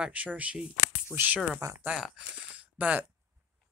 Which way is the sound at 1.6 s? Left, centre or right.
Right.